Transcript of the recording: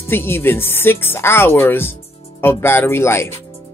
to even 6 hours of battery life.